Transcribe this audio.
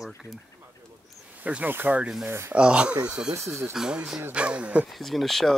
Working. There's no card in there. Oh. Okay, so this is as noisy as mine is. He's gonna show